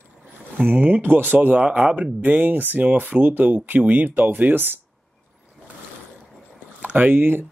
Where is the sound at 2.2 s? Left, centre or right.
Right.